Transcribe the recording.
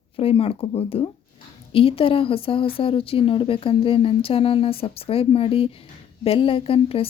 Fry ಮಾಡ್ಕೋಬೋದು. ಈ ಥರ ಹೊಸ ಹೊಸ ರುಚಿ ನೋಡಬೇಕಂದ್ರೆ ನನ್ನ ಚಾನಲ್ನ ಸಬ್ಸ್ಕ್ರೈಬ್ ಮಾಡಿ, bell icon press.